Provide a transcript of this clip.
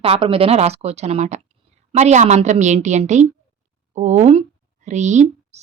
Paper మీదైనా రాసుకోవచ్చు అనమాట. మరి ఆ మంత్రం ఏంటి అంటే ఓం హ్రీం.